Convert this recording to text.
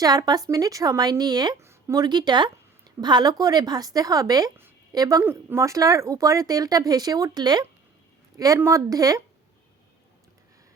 4-5 minute সময় নিয়ে মুরগিটা ভালো করে ভাজতে হবে এবং মশলার উপরে তেলটা ভেসে উঠলে এর মধ্যে।